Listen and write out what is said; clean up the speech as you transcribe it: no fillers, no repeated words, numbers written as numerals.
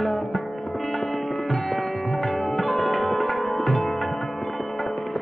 (no speech)